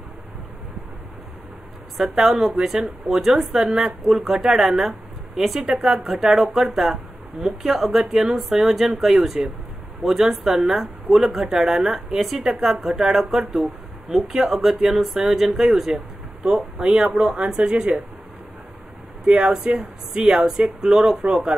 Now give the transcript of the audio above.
57મો question, ozone સ્તરના કુલ ઘટાડાના 80% ઘટાડો કરતા મુખ્ય અગત્યનું સંયોજન કયું છે? ઓઝોન સ્તરના કુલ ઘટાડાના 80% ઘટાડો કરતું મુખ્ય અગત્યનું સંયોજન કયું છે? તો અહીં આપણો આન્સર જે છે તે આવશે સી આવશે, ક્લોરોફ્લોરોકાર્બન.